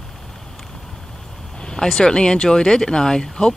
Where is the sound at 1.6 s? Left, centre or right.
Centre.